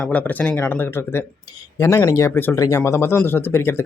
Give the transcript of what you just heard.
அவ்வளோ பிரச்சனை இங்கே நடந்துக்கிட்டு இருக்குது. என்னங்க நீங்கள் எப்படி சொல்கிறீங்க? மொதல் மொதல் அந்த சொத்து பிரிக்கிறதுக்கு.